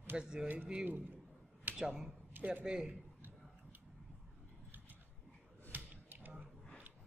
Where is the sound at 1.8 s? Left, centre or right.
Centre.